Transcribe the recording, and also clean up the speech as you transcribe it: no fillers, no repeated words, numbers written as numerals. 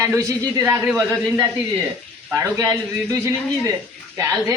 ડોશી જીતી રાખડી બધો લઈને જાતી છે. ભાડું કે હાલ ડોશી લઈને જીતે કે હાલ.